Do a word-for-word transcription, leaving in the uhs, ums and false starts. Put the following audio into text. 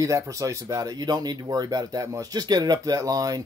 Be that precise about it. You don't need to worry about it that much. Just get it up to that line.